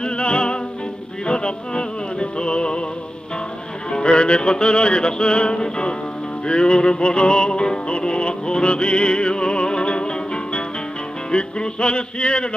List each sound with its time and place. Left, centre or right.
0.0 s music: left
3.9 s music: left